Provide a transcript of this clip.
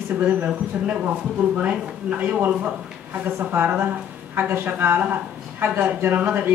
Badan baan ku jirnay, waan ku dulbanayn dhinacyo walba, xagga safaaradaha, xagga shaqaalaha, xagga jananada.